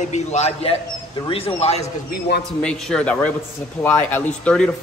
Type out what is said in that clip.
Be live yet. The reason why is because we want to make sure that we're able to supply at least 30 to